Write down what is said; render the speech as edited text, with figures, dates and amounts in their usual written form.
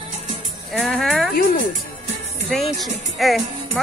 Aham. E o nude. Gente, é.